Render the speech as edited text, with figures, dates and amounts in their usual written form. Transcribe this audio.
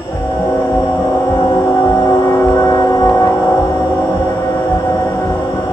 (no speech)